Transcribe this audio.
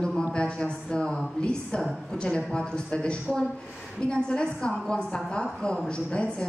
Pe această listă cu cele 400 de școli, bineînțeles că am constatat că județe,